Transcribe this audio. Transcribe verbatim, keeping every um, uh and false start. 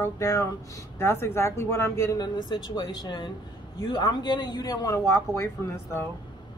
Broke down. That's exactly what I'm getting in this situation. You, I'm getting you didn't want to walk away from this though.